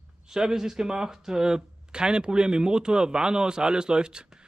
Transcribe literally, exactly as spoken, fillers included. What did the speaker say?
Service ist gemacht, äh, keine Probleme im Motor, Vanos, alles läuft.